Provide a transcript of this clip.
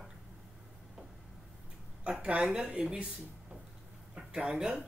A triangle ABC, a triangle.